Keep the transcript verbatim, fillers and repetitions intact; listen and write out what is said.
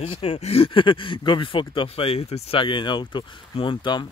Gabi fogta a fejét, hogy szegény autó, mondtam.